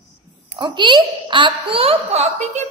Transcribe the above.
Okay, आपको copy के।